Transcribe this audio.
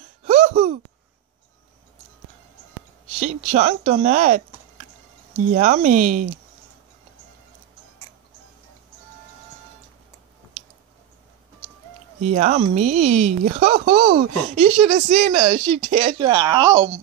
Hoo-hoo. She chunked on that. Yummy. Yummy. Hoo-hoo. You should have seen her. She tears her out.